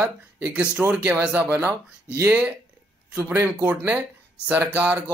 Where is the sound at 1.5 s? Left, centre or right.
Right.